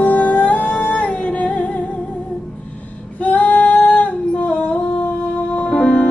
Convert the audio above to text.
Evermore.